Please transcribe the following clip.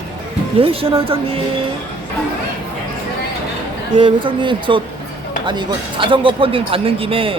예, 시연아 회장님. 예, 회장님, 저 아니 이거 자전거 펀딩 받는 김에.